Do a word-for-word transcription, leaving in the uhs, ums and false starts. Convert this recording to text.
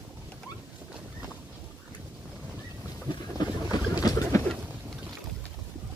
(no speech)